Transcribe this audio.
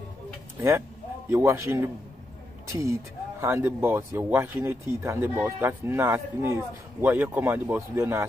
Yeah? You're washing the teeth on the bus. You're washing the teeth on the bus. That's nastiness. Why you come on the bus with your nasty?